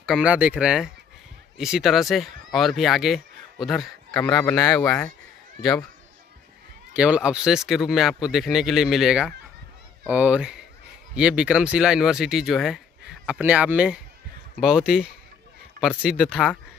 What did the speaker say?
कमरा देख रहे हैं, इसी तरह से और भी आगे उधर कमरा बनाया हुआ है, जब केवल अवशेष के रूप में आपको देखने के लिए मिलेगा। और ये विक्रमशिला यूनिवर्सिटी जो है अपने आप में बहुत ही प्रसिद्ध था।